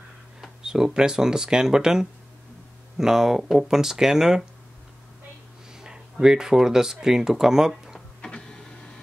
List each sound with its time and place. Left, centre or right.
0.6 s speech: centre
5.8 s speech: centre
8.2 s printer: centre